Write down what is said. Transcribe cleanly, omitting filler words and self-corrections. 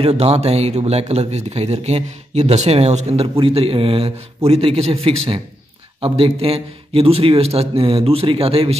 जो दांत हैं, ये जो ब्लैक कलर के दिखाई दे रखे हैं, ये धसे हुए हैं, उसके अंदर पूरी तरीके से फिक्स हैं। अब देखते हैं ये दूसरी व्यवस्था, दूसरी क्या थे?